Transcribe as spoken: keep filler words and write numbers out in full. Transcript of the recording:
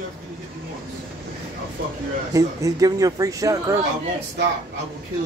You have to do is hit me once. I'll fuck your ass up. He, he's giving you a free shot, Chris. I won't stop. I will kill.